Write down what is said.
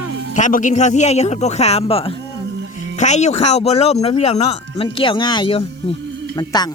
ถ้าบ่กินข้าวเที่ยงยังฮอดกกขามบ่ ใครอยู่ข้าวบ่ล่มเนาะพี่น้องเนาะ มันเกี่ยวง่ายอยู่ นี่ มันตั้ง